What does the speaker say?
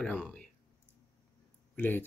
العمومية. ولاية.